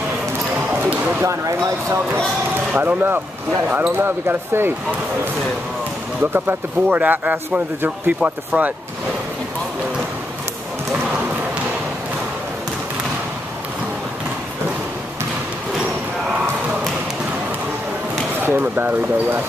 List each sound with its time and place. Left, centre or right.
0.7 s basketball bounce: centre
2.8 s a man's voice: right
6.3 s a man's voice: right
18.4 s a man's voice: right